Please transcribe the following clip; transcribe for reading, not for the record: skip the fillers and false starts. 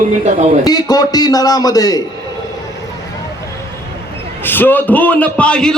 मिनिटात आवरायचं. कोटी नरामध्ये शोधून पाहिला.